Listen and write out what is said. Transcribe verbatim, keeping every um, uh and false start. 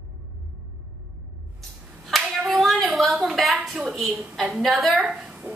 Hi everyone, and welcome back to a, another